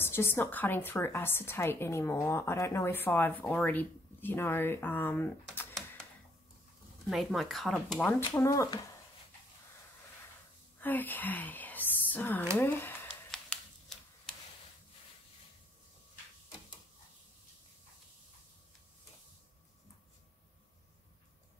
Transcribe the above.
It's just not cutting through acetate anymore. I don't know if I've already, you know, made my cutter blunt or not. Okay, so